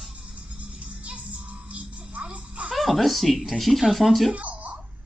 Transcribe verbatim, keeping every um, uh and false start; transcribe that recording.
Oh, let's see. Can she transform too?